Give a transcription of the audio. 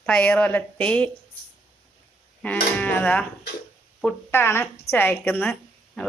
പയറൊലത്തി, അതാ പുട്ടാണ് ചായക്കുന്ന്.